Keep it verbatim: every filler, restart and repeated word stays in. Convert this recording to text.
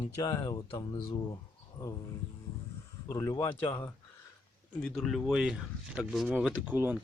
Тяги, от там внизу рульова тяга від рульової, так би мовити, колонки.